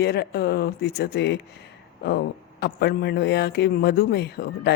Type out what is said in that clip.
तिचं ते आपण म्हणूया की मधुमेह.